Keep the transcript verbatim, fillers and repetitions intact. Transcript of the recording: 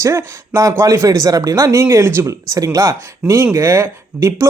நான் qualified sir அப்படின்னா நீங்கள் எலிஜிபிள், சரிங்களா? நீங்கள் டிப்ளமோ.